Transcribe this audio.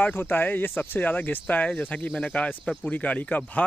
Part होता है ये सबसे ज़्यादा घिसता है, जैसा कि मैंने कहा इस पर पूरी गाड़ी का भार।